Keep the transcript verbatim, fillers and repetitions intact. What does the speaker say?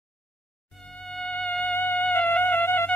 (no speech)